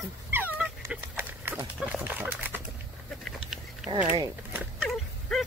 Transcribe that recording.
All right.